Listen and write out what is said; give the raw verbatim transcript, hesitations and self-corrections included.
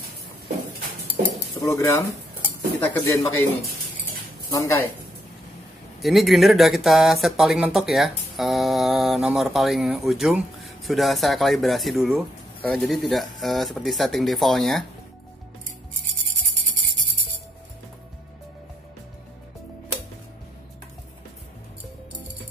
sepuluh gram kita kerjain pakai ini, non-kai. Ini grinder udah kita set paling mentok ya, e, nomor paling ujung sudah saya kalibrasi dulu, e, jadi tidak e, seperti setting defaultnya.